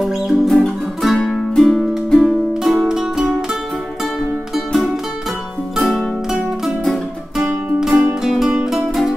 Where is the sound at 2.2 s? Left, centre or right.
Centre.